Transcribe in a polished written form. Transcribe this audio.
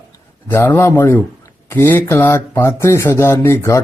જાણવા મળ્યું કે 1,35,000ની ઘટ.